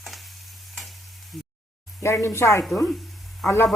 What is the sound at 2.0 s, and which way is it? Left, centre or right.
Speech, left.